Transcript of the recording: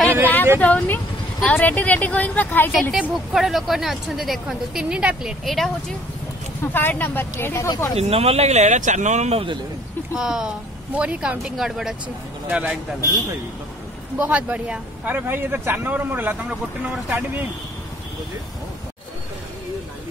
କାହାକୁ ଦଉନି ଆଉ ରେଡି ରେଡି କରିକି ପୁରା ଖାଇ ଚାଲିଛି। କେତେ ଭୁଖଡ଼ ଲୋକମାନେ ଅଛନ୍ତି ଦେଖନ୍ତୁ। ତିନିଟା ପ୍ଲେଟ, ଏଇଟା ହଉଛି third number plate. 3 number ଲାଗିଲା, ଏଇଟା 4 ନମ୍ବର ଭାବୁଥିଲି। ହଁ, ମୋର ହିଁ କାଉଣ୍ଟିଂ ଗଡବଡ ଅଛି। ରାଇଟ୍ ତାହେଲେ। ବହୁତ ବଢିଆ। ଆରେ ଭାଇ, ଏ ତ 4 ନମ୍ବର ମୋର ହେଲା, ତମର ଗୋଟେ ନମ୍ବର ଷ୍ଟାର୍ଟ ବି।